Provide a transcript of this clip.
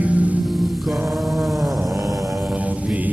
Call me.